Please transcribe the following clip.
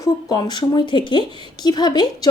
খুব কম সময় থেকে কিভাবে।